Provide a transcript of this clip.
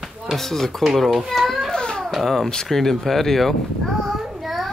This is a cool little screened-in patio.